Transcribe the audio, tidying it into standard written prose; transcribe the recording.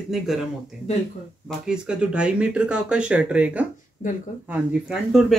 इतने गर्म होते हैं। बिल्कुल। बाकी इसका जो 2.5 मीटर का आपका शर्ट रहेगा। बिल्कुल। हाँ जी, फ्रंट और बैक।